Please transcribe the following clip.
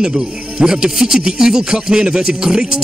Naboo, you have defeated the evil Cockney and averted great